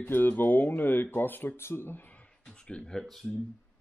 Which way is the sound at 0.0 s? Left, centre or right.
Left.